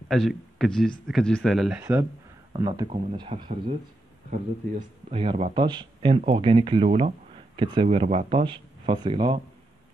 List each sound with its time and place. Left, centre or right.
0.1 s speech: centre
5.1 s speech: centre